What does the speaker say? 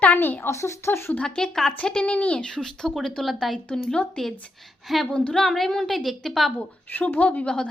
টানে অসুস্থ সুধাকে কাছে টেনে নিয়ে সুস্থ করে তোলার দায়িত্ব নিল তেজ। হ্যাঁ বন্ধুরা, আমরা এমনটাই দেখতে পাবো শুভ বিবাহ।